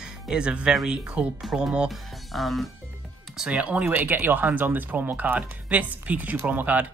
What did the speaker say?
It is a very cool promo. So yeah, only way to get your hands on this promo card, this Pikachu promo card,